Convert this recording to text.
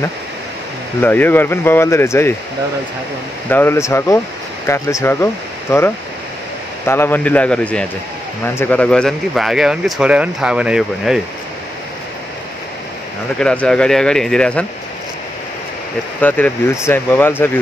ल यो घर पनि बवाल्दै रहेछ है। दाउराले छाएको, काठले छाएको, तर तालाबन्दी लगाएको रहेछ यहाँ चाहिँ। मान्छे कता गएछन् कि भाग्यो हुन् कि छोड्यो हुन् थाहा भएन यो पनि है। हाम्रो केटाहरू चाहिँ अगाडि अगाडि हिँडिरहेछन्। यतातिर भ्युज चाहिँ बवाल छ भ्यू।